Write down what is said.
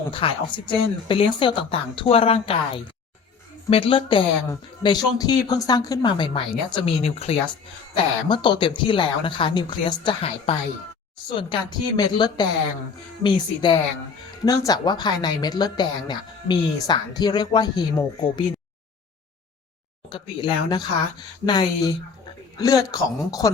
ถ่ายออกซิเจนไปเลี้ยงเซลล์ต่างๆ ทั่วร่างกาย เม็ดเลือดแดงในช่วงที่เพิ่งสร้างขึ้นมาใหม่ๆเนี่ยจะมีนิวเคลียส แต่เมื่อโตเต็มที่แล้วนะคะนิวเคลียสจะหายไป ส่วนการที่เม็ดเลือดแดงมีสีแดง เนื่องจากว่าภายในเม็ดเลือดแดงเนี่ยมีสารที่เรียกว่าฮีโมโกลบิน ปกติแล้วนะคะ ใน เลือดของคน